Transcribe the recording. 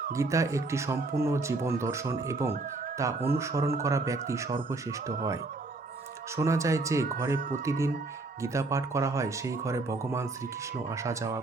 গীতা একটি সম্পূর্ণ জীবন দর্শন এবং তা অনুসরণ করা ব্যক্তি সর্বশ্রেষ্ঠ হয়। শোনা যায় যে ঘরে প্রতিদিন গীতা পাঠ করা হয়, সেই ঘরে ভগবান শ্রীকৃষ্ণ আসা যাওয়া।